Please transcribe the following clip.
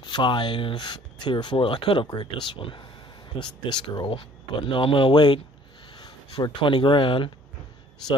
5 tier 4. I could upgrade this one, this girl, but no, I'm gonna wait for 20 grand so.